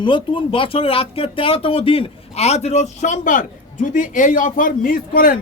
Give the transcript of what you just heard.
নতুন বছরের আজকে 13তম দিন, আজ রোজ সোমবার। যদি এই অফার মিস করেন।